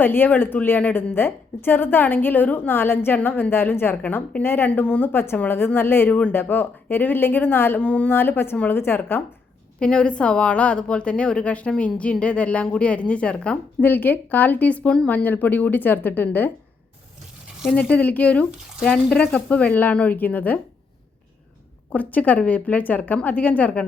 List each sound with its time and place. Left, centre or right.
0.0 s a woman's voice: left
3.9 s a woman's voice: left
4.4 s a woman's voice: left
4.7 s a woman's voice: left
6.1 s a woman's voice: left
6.3 s speech: left
7.8 s a woman's voice: left
8.1 s a woman's voice: left
9.8 s a woman's voice: centre
13.8 s speech: left
17.7 s a woman's voice: left
21.9 s speech: left